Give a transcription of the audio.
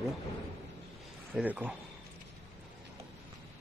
ये देखो।